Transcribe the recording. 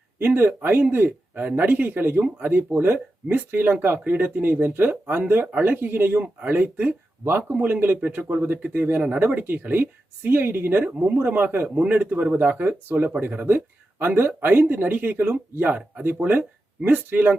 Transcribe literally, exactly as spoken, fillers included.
இந்த ஐந்து அஹ், நடிகைகளையும் அதே போல மிஸ் ஸ்ரீலங்கா கிரீடத்தினை வென்ற அந்த அழகியினையும் அழைத்து வாக்குமூலங்களை பெற்றுக்கொள்வதற்கு தேவையான நடவடிக்கைகளை சிஐடியினர் மும்முரமாக முன்னெடுத்து வருவதாக சொல்லப்படுகிறது. அந்த ஐந்து நடிகைகளும் யார், அதே போல மிஸ் ஸ்ரீலங்கா.